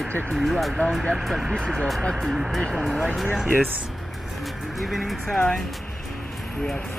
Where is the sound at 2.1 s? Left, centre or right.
Centre.